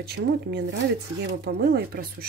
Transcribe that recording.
Почему-то мне нравится. Я его помыла и просушила.